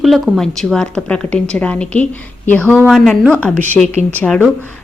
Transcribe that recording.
మంచి వార్త ప్రకటించడానికి యెహోవా నన్ను అభిషేకించాడు.